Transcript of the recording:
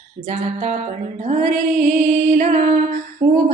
जाता पंढरीला. उभा.